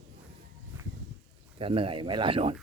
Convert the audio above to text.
จะเหนื่อยไหมล่ะนน